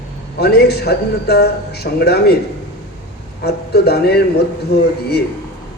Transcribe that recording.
অনেক স্বাধীনতা সংগ্রামীর আত্মদানের মধ্য দিয়ে।